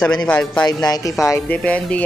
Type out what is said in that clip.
595, depende.